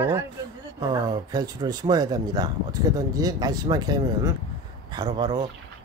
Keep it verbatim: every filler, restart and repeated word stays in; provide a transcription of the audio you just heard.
어, 배추를 심어야 됩니다. 어떻게든지 날씨만 개면 바로바로.